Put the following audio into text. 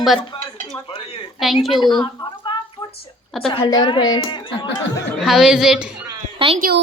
Number. Thank you. आता खाल्ल्यावर कळेल. How is it? Thank you.